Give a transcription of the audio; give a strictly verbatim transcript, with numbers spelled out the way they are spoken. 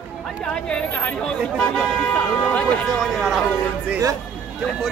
Hajya hajya erega hariho. Arahunze.